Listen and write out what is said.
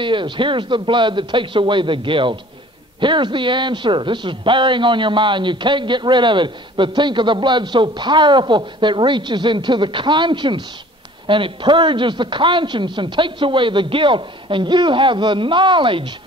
is. Here's the blood that takes away the guilt. Here's the answer. This is bearing on your mind. You can't get rid of it. But think of the blood so powerful that reaches into the conscience. And it purges the conscience and takes away the guilt. And you have the knowledge.